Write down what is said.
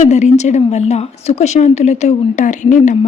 ధరించడం వల్ల సుఖశాంతులతో ఉంటారని నమ్మకం.